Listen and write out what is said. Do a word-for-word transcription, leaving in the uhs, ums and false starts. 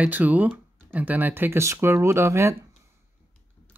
two, and then I take a square root of it.